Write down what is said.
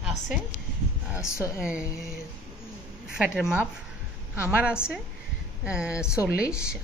আছে। ফ্যাটের মাপ আমার আছে 40।